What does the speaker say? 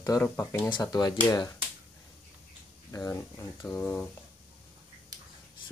Pakainya satu aja. Dan untuk